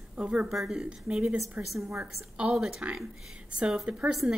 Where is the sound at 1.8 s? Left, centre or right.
Right.